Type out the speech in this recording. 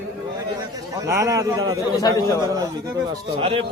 না না, তুই দাঁড়া, তোকে আসতে হবে।